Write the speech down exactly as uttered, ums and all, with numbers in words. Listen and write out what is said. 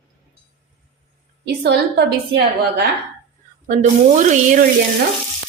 ಈ ಸ್ವಲ್ಪ ಬಿಸಿ ಆಗುವಾಗ ಒಂದು ಮೂರು ಈರುಳ್ಳಿಯನ್ನು.